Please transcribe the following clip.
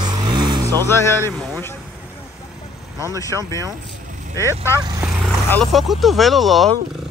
Só os RL monstro. Mão no chão, bem. Eita! Alô, foi o cotovelo logo.